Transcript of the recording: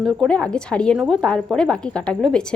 করে আগে ছাড়িয়ে নেবো, তারপরে বাকি কাঁটাগুলো বেছে।